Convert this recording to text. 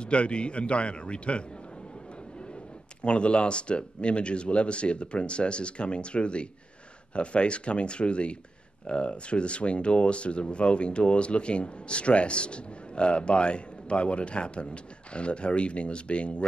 Dodi and Diana returned. One of the last images we'll ever see of the princess is coming through her face, coming through the swing doors, through the revolving doors, looking stressed by what had happened, and that her evening was being